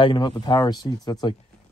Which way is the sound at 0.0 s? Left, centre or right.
Centre.